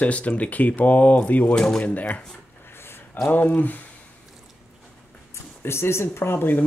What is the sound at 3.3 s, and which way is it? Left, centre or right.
Speech, left.